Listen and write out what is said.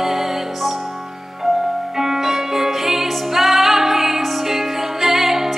But piece by piece he collected.